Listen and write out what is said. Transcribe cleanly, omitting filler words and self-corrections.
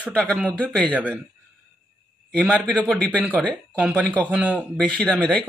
টাকার মধ্যে পেয়ে যাবেন। এমআরপির ওপর ডিপেন্ড করে, কোম্পানি কখনো বেশি দামে দেয়।